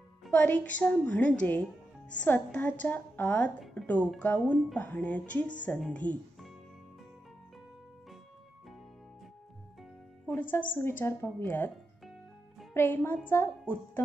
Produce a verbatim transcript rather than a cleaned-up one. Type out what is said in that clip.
परीक्षा म्हणजे स्वतःच्या आत डोकावून पाहण्याची संधी. पुढचा सुविचार पाहूयात. प्रेमाचा उत्तम.